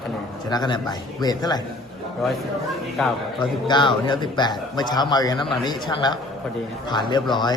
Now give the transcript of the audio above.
คะแนน ชนะคะแนนไป เวทเท่าไหร่ 119ครับ 119นี่118เมื่อเช้ามาอย่างน้ำหนักนี้ชั่งแล้ว พอดี ผ่านเรียบร้อย